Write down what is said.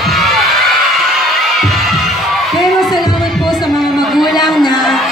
Pero salamat po sa mga magulang na